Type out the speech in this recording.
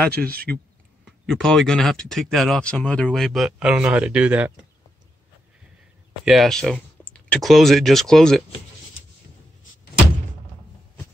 Latches, you're probably gonna have to take that off some other way, but I don't know how to do that. Yeah, so to close it, just close it.